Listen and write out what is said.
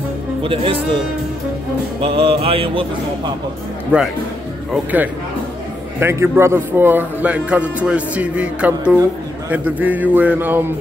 For the Insta, but I Am Wolf is gonna pop up. Right. Okay. Thank you, brother, for letting Cuzin Twiz TV come through, interview you, and